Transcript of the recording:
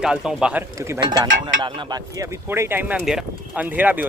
निकालता हूँ बाहर, क्योंकि भाई दाना वाना डालना बाकी है। अभी थोड़े ही टाइम में अंधेरा अंधेरा भी हो।